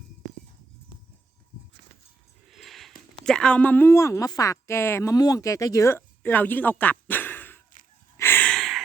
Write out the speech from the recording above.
จะเอามะม่วงมาฝากแกมะม่วงแกก็เยอะ เรายิ่งเอากลับ